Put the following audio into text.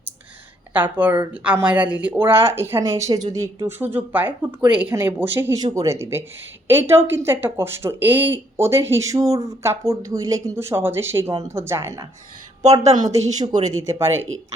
তারপর আমায়রা লিলি, ওরা এখানে এসে যদি একটু সুযোগ পায় হুট করে এখানে বসে হিসু করে দিবে। এইটাও কিন্তু একটা কষ্ট। এই ওদের হিসুর কাপড় ধুইলে কিন্তু সহজে সেই গন্ধ যায় না, পর্দার মধ্যে হিসু করে দিতে পারে।